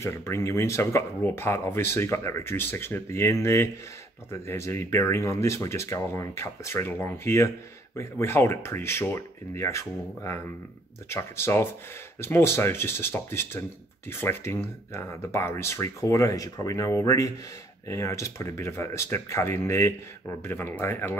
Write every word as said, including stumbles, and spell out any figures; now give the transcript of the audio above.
To bring you in. So we've got the raw part, obviously, got that reduced section at the end there. Not that there's any bearing on this, we just go along and cut the thread along here. We, we hold it pretty short in the actual, um, the chuck itself. It's more so just to stop this deflecting. Uh, the bar is three quarter, as you probably know already. And I just put a bit of a, a step cut in there, or a bit of a, a